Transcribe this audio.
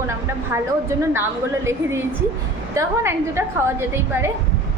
কোন আমটা ভালো, ওর জন্য নামগুলো লিখে দিয়েছি, তখন এক দুটা খাওয়া যেতেই পারে।